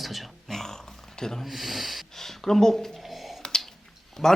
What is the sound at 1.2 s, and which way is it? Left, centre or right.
Speech, centre.